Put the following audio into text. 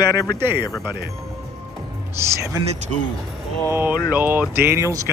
That every day, everybody. 7-2. Oh, Lord. Daniel's